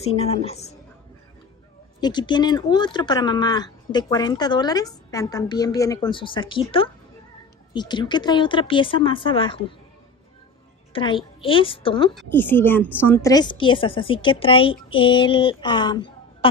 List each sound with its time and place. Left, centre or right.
0.1 s a woman's voice: centre
2.0 s speech: centre
10.9 s speech: centre
12.1 s speech: centre